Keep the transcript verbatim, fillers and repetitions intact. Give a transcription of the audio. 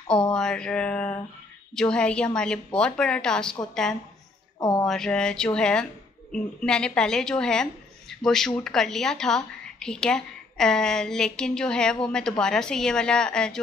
और जो है ये हमारे लिए बहुत बड़ा टास्क होता है। और जो है मैंने पहले जो है वो शूट कर लिया था, ठीक है, लेकिन जो है वो मैं दोबारा से ये वाला जो।